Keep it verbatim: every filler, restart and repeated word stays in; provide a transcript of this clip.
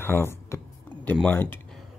Have the, the mind.